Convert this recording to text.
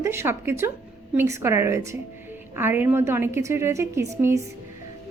সব কিছু মিক্স করা রয়েছে। আর এর মধ্যে অনেক কিছুই রয়েছে, কিশমিশ।